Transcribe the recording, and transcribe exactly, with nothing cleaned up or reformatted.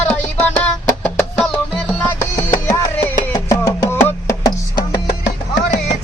দাঁড়াইবা না জলমের লাগিয়া রে জগৎ স্বামীর ঘরে।